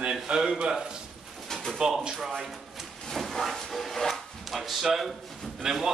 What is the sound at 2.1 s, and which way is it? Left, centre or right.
Speech, centre.